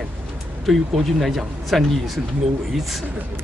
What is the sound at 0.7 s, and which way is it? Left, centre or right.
Speech, centre.